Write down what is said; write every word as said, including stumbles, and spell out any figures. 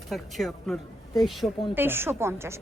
থাকছে আপনার তেইশশো পঞ্চাশ। তেইশশো পঞ্চাশ।